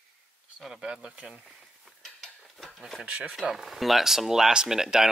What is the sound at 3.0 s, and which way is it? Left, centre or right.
Speech, right.